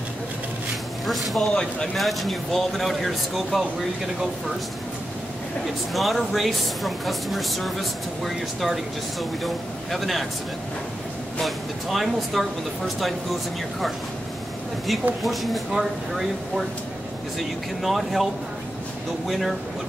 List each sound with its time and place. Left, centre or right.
1.0 s speech: centre
1.5 s speech: centre
2.0 s speech: centre
5.9 s speech: centre
11.4 s speech: centre
15.2 s speech: centre